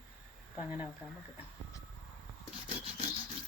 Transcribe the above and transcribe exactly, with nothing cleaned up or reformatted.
അപ്പം അങ്ങനെ വെക്കാം നമുക്ക്.